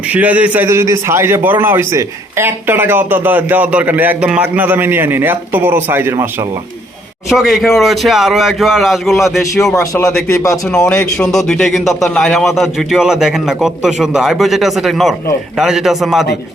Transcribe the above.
সিরাজের সাইজে যদি সাইজে বড় না হয়েছে, একটা টাকা আপনার দেওয়ার দরকার নেই, একদম মাগনা দামে নিয়ে নিন, এত বড় সাইজের মাশাআল্লাহ। দর্শক, এখানে রয়েছে আরো এক জোড়া রাসগোল্লা দেশীয় মাশাআল্লাহ, দেখতেই পাচ্ছেন অনেক সুন্দর। দুইটাই কিন্তু আপনার নাইরা মাথা জুটিওয়ালা, দেখেন না কত সুন্দর। হাইব্রো যেটা আছে এটা নর, ডানে যেটা আছে মাদি।